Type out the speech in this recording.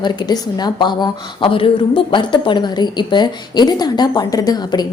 அவர்கிட்ட சொன்னா பாவம் அவர் ரொம்ப வருத்தப்படுவார். இப்போ என்ன தாண்டா பண்றது அப்படின்னு.